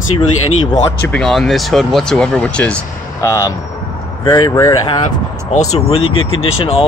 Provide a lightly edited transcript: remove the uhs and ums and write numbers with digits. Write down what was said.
See really any rock chipping on this hood whatsoever, which is very rare to have. Also really good condition all